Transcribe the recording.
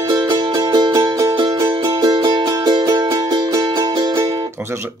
Entonces,